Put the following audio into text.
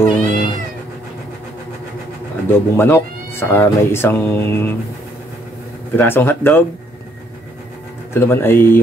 Adobong manok, saka may isang pirasong hotdog. Ito naman ay